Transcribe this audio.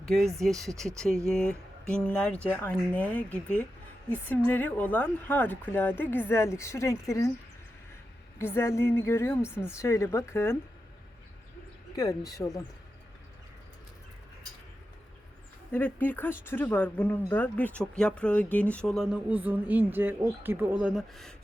Gözyaşı çiçeği, binlerce anne gibi isimleri olan harikulade güzellik. Şu renklerin güzelliğini görüyor musunuz? Şöyle bakın. Görmüş olun. Evet, birkaç türü var bunun da. Birçok yaprağı geniş olanı, uzun, ince, ok gibi olanı.